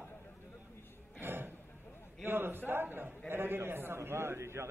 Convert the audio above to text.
Et en obstacle, elle a gagné à Saint-Brieuc.